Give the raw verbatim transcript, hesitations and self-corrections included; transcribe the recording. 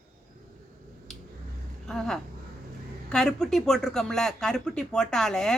ஆஹா, கருப்பட்டி போட்டிருக்கோம்ல, கருப்பட்டி போட்டாலே.